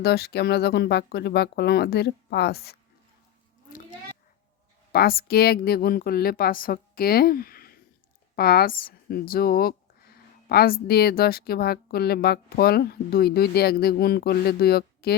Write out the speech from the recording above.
10কে আমরা যখন ভাগ করি ভাগফল আমাদের 5। 5কে 1 দিয়ে গুণ করলে 5 ছক্কে 5 যোগ 5 দিয়ে 10কে ভাগ করলে ভাগফল 2, 2 দিয়ে 1 দিয়ে গুণ করলে 2 অক্ষে।